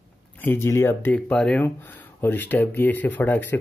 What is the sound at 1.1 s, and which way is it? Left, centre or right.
Speech, centre.